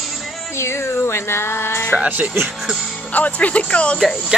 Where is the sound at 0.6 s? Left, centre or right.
Left.